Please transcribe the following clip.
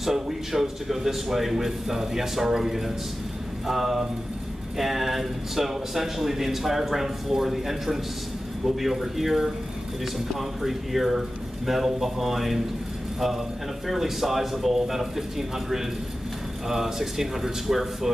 So we chose to go this way with the SRO units. And so essentially the entire ground floor, the entrance will be over here, there'll be some concrete here, metal behind, and a fairly sizable, about a 1,500, 1,600 square foot.